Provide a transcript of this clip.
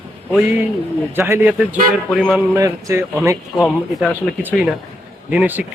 ওই জাহেলিয়াতের যুগের পরিমাণের চেয়ে অনেক কম। এটা আসলে কিছুই না। দিনের শিক্ষা।